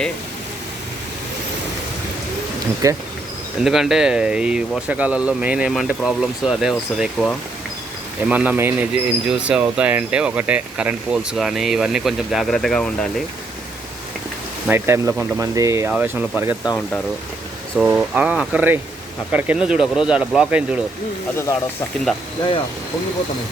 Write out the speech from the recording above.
Okay, ఎందుకంటే ఈ వర్షాకాలంలో మెయిన్ ఏమంటే ప్రాబ్లమ్స్ అదే వస్తుంది ఎక్కువ. ఏమన్నా మెయిన్ ఇంజూరీస్ అవుతాయంటే ఒకటే కరెంట్ పోల్స్ కానీ ఇవన్నీ కొంచెం జాగ్రత్తగా ఉండాలి. నైట్ టైంలో కొంతమంది ఆవేశంలో పరిగెత్తా ఉంటారు. సో అక్కడ రే, అక్కడ కింద చూడు, ఒకరోజు ఆడ బ్లాక్ అయింది చూడు, అదే ఆడ వస్తా కింద. పొంగిపోతున్నాయి.